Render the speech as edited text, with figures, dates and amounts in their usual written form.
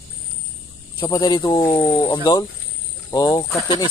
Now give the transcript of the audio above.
Siapa tadi tu, Om Daul? Oh, Kapten.